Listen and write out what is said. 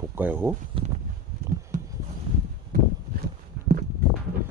볼까요?